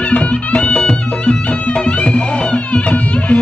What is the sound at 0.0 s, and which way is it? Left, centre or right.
Music, left.